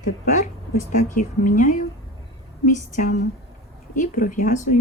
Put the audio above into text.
Тепер ось так їх міняю місцями і пров'язую.